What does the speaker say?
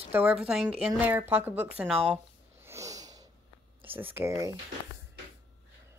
Throw everything in there, pocketbooks and all. This is scary.